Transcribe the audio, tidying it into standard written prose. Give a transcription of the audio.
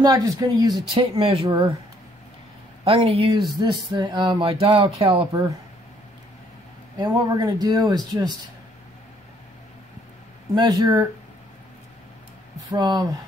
I'm not just going to use a tape measurer. I'm going to use this thing, my dial caliper. And what we're going to do is just measure from